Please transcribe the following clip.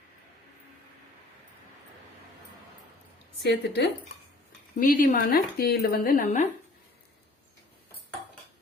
சேர்த்துட்டு மீடியமான தீயில வந்து நம்ம